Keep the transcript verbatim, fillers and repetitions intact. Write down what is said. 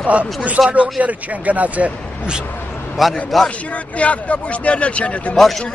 Ուսանողները չեն գնացել, բանը, Մարշրուտնի ավտոբուսներն էլ չեն։ Մարշրուտ։